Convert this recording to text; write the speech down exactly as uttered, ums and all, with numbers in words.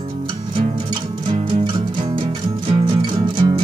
(no speech)